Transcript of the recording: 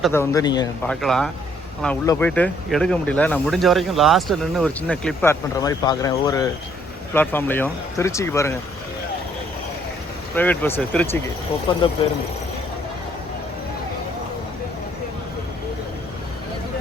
கூட்டத்தை வந்து நீங்கள் பார்க்கலாம். ஆனால் உள்ளே போயிட்டு எடுக்க முடியல. நான் முடிஞ்ச வரைக்கும் லாஸ்ட்டில் நின்று ஒரு சின்ன கிளிப் ஆட் பண்ணுற மாதிரி பார்க்குறேன் ஒவ்வொரு பிளாட்ஃபார்ம்லேயும். திருச்சிக்கு பாருங்கள், ப்ரைவேட் பஸ்ஸு திருச்சிக்கு ஒப்பந்த பேருந்து.